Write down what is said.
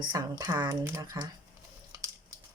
สั่งทานนะคะ